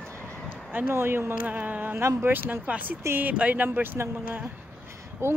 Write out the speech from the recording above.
Ano, yung mga numbers ng positive, ay numbers ng mga.